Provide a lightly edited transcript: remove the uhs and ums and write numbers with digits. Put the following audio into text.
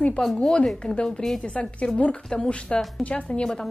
Погоды, когда вы приедете в Санкт-Петербург, потому что часто небо там